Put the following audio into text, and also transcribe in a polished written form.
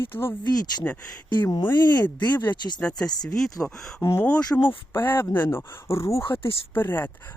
Світло вічне. І ми, дивлячись на це світло, можемо впевнено рухатись вперед.